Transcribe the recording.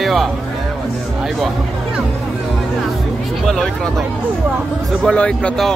Dewa. Aiwa. Super Loi Krathong. Super Loi Krathong.